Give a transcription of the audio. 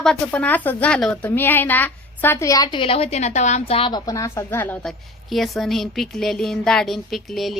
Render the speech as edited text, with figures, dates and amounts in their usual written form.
आबाचं पण असंच झालं होतं. मी आहे ना 7वी 8वीला होते ना, तेव्हा आमचा आबा पण असाच झाला होता. केसन हिन पिकलेली, दाढीन पिकलेली.